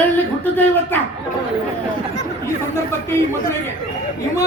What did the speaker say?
ಹುಟ್ಟುತ್ತೆ ಇವತ್ತ. ಈ ಸಂದರ್ಭಕ್ಕೆ, ಈ ಮದುವೆಗೆ ನಿಮ್ಮ.